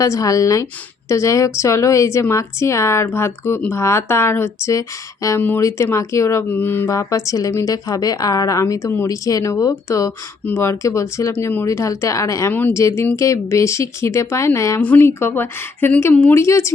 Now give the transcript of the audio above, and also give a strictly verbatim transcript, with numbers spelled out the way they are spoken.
ঝাল নাই। তো যাই হোক, চলো এই যে মাখছি, আর ভাত ভাত আর হচ্ছে মুড়িতে মাখিয়ে ওরা বাপ আর ছেলে মিলে খাবে, আর আমি তো মুড়ি খেয়ে নেবো। তো বরকে বলছিলাম যে মুড়ি ঢালতে, আর এমন যেদিনকে বেশি খিদে পায় না এমনই কপাল, সেদিনকে মুড়িও।